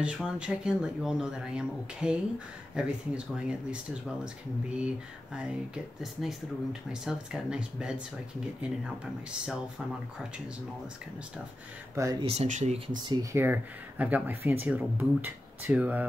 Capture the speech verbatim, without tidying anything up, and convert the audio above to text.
I just want to check in, let you all know that I am okay. Everything is going at least as well as can be. I get this nice little room to myself. It's got a nice bed so I can get in and out by myself. I'm on crutches and all this kind of stuff. But essentially you can see here, I've got my fancy little boot to uh,